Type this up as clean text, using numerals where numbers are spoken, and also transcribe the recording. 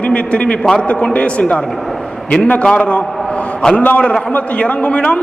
திரும்பி திரும்பி பார்த்து கொண்டே சென்றார்கள். என்ன காரணம்? அல்லாஹ்வுடைய ரஹ்மத் இறங்கும் இடம்.